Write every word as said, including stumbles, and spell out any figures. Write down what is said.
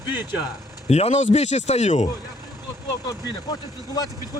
Узбіччя. Я на узбіччі стою. Я стою коло твого автомобіля. Хочете спілкуватися, підходьте.